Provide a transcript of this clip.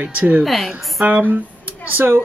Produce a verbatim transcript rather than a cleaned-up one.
Too. Thanks. Um, so.